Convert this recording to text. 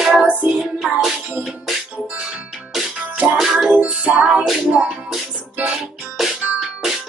Arrows in my head, down inside and rise again.